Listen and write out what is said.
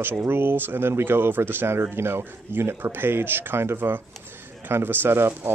Rules, and then we go over the standard, you know, unit per page kind of a setup.